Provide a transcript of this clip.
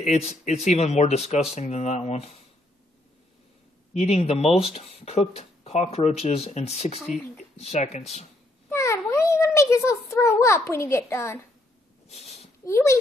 It's even more disgusting than that one. Eating the most cooked cockroaches in 60 seconds. Dad, why are you going to make yourself throw up when you get done? You eat.